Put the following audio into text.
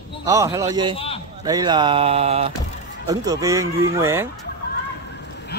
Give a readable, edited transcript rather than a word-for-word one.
Oh, hello Duy. Đây là ứng cử viên Duy Nguyễn.